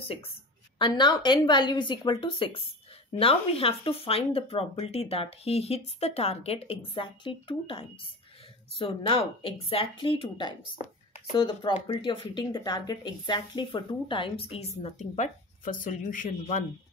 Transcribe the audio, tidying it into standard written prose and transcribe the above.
6. And now n value is equal to 6. Now we have to find the probability that he hits the target exactly 2 times. So now exactly 2 times. So the probability of hitting the target exactly for 2 times is nothing but for solution 1.